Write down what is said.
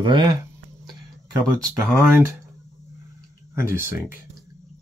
There, cupboards behind, and your sink.